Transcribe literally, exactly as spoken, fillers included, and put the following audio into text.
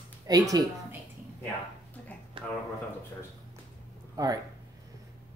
eighteen. Um, eighteen. Yeah. Okay. I don't know where my phone's upstairs. All right.